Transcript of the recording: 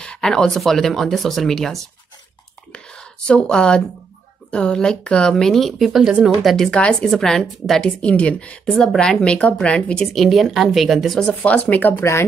And also follow them on their social medias. So many people doesn't know that Disguise is a brand that is Indian. This is a brand, makeup brand, which is Indian and vegan. This was the first makeup brand.